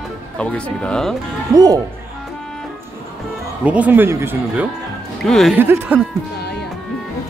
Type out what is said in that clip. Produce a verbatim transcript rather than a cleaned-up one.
가보겠습니다. 뭐? 로보 선배님 계시는데요? 여기 애들 타는.